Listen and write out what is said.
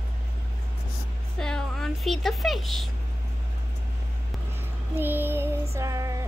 So on Feed the Fish. These are